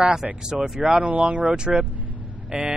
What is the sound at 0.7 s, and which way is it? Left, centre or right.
Speech, right.